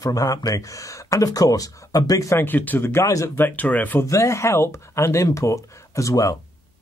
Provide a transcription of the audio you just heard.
From happening. And of course, a big thank you to the guys at Vectorair for their help and input as well.